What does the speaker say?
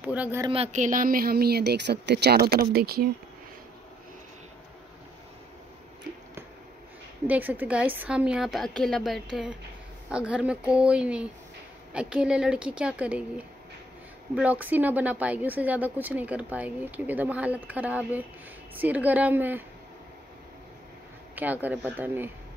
पूरा घर में अकेला में हम ही है, देख सकते चारों तरफ देखिए, देख सकते गाइस हम यहाँ पे अकेला बैठे हैं और घर में कोई नहीं। अकेले लड़की क्या करेगी, ब्लॉग्स ही ना बना पाएगी, उससे ज़्यादा कुछ नहीं कर पाएगी क्योंकि एकदम हालत ख़राब है, सिर गरम है, क्या करे पता नहीं।